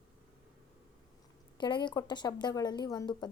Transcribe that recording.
ಕೆಳಗೆ ಕೊಟ್ಟ ಶಬ್ದಗಳಲ್ಲಿ ಒಂದು ಪದ.